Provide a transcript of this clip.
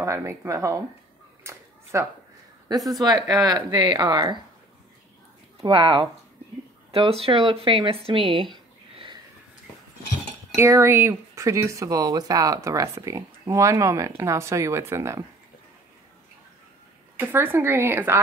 How to make them at home. So this is what they are. Wow. Those sure look famous to me. Irreproducible without the recipe. One moment and I'll show you what's in them. The first ingredient is